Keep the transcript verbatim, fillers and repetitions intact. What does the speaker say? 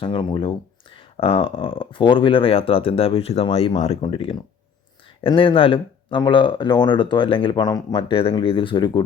മൂലവും four wheeler യാത്ര അത്യന്താപേക്ഷിതമായി മാറിക്കൊണ്ടിരിക്കുന്നു. എന്നിരുന്നാലും നമ്മൾ ലോണെടുത്തോ അല്ലെങ്കിൽ പണം മറ്റേതെങ്കിലും രീതിയിൽ സ്വരുക്കൂട്ടിയോ.